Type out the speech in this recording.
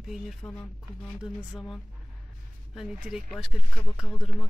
Peynir falan kullandığınız zaman hani direkt başka bir kaba kaldırmak.